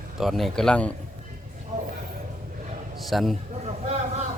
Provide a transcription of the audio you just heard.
ตอนนี้กำลัง สัน